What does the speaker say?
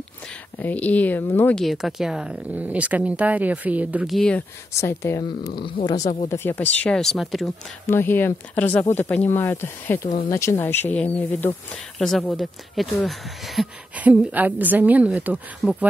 И многие, как я из комментариев и другие сайты у розоводов я посещаю, смотрю, многие розоводы понимают эту, начинающие, я имею в виду розоводы, эту замену, эту буквально.